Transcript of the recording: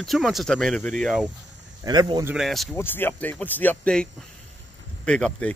2 months since I made a video, and everyone's been asking, what's the update? What's the update? Big update,